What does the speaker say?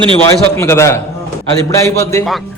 నీ వాయిస్ వస్తుంది కదా, అది ఎప్పుడు ఆగిపోద్ది?